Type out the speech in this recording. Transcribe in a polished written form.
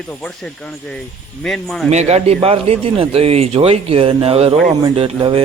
તો પડશે જ, કારણ કે મેન માણસ. મેં ગાડી બહાર લીધી ને તો એ જોઈ ગયો અને હવે રોવા માંડ્યો, એટલે હવે.